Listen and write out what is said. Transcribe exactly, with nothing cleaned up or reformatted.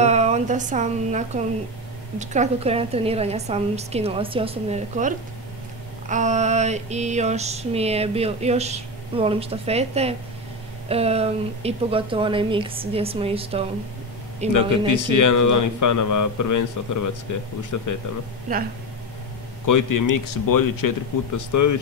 Onda sam nakon kratkog vremena treniranja sam skinula si osobni rekord. A, i još mi je bil, još volim štafete um, i pogotovo onaj miks gdje smo isto imali neki. Dakle, ti si jedan od onih fanova prvenstva Hrvatske u štafetama. Da. Koji ti je miks bolji, četiri puta sto ili